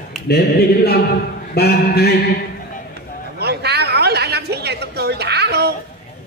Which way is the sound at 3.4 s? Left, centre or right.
Right.